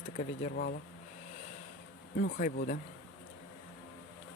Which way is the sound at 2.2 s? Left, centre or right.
Left.